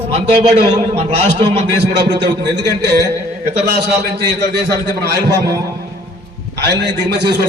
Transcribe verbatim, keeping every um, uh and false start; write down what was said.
మనతో పాటు మన రాష్ట్రం, మన దేశం కూడా అభివృద్ధి అవుతుంది. ఎందుకంటే ఇతర రాష్ట్రాల నుంచి, ఇతర దేశాల నుంచి మన ఆయిల్ ఫామ్ ఆయిల్ని దిగుమతి చేసుకోవాల్సిన.